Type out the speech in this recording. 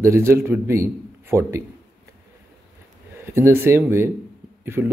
The result would be 40. In the same way, if you